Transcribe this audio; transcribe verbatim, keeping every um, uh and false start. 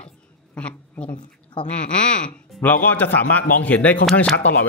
นะครับ อันนี้เป็นโค้งหน้า อ่า เราก็จะสามารถมองเห็นได้ค่อนข้างชัดตลอด